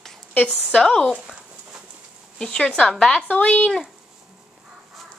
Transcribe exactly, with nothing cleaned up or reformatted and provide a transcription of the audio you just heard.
It's soap? You sure it's not Vaseline?